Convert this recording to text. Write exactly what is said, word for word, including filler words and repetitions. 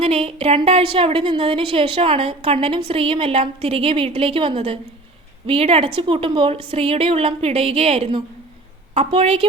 അങ്ങനെ രണ്ടാഴ്ച അവിടെ നിന്നതിന് ശേഷമാണ് കണ്ണനും ശ്രീയുമെല്ലാം തിരികെ വീട്ടിലേക്ക് വന്നത്. വീട് അടച്ചു പൂട്ടുമ്പോൾ ശ്രീയുടെ ഉള്ളം പിടയുകയായിരുന്നു. അപ്പോഴേക്കും.